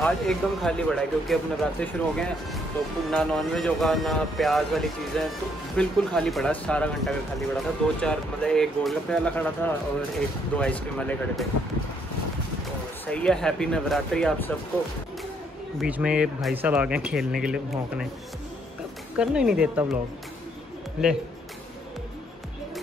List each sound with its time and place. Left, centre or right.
0.0 s speech: centre
13.0 s speech: centre
15.8 s speech: centre
19.1 s speech: centre
21.0 s speech: centre